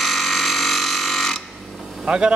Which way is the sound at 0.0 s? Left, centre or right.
Centre.